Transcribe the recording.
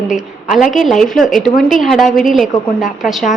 అలాగే లైఫ్లో ఎటువంటి హడావిడి లేకోకుండా ప్రశాంతంగా.